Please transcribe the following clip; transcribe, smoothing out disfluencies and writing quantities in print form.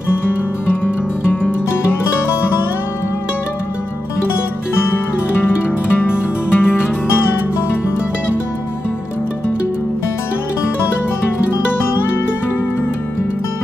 (no speech)